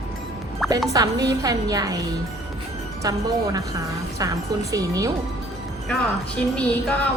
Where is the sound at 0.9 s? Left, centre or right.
Centre.